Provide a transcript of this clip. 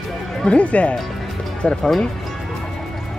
What is that? Is that a pony?